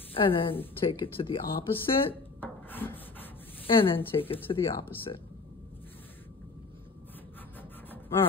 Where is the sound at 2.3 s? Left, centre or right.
Centre.